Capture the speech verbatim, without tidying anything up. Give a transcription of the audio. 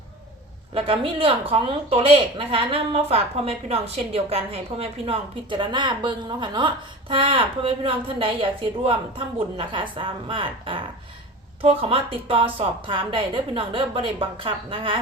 แล้วก็มีเรื่องของตัวเลขนะคะนำมาฝากพ่อแม่พี่น้องเช่นเดียวกันให้พ่อแม่พี่น้องพิจารณาเบิ่งเนาะค่ะเนาะถ้าพ่อแม่พี่น้องท่านใดอยากสิร่วมทำบุญนะคะ สามารถอ่า โทรเข้ามาติดต่อสอบถามได้เด้อพี่น้องเด้อบ่ได้บังคับนะคะ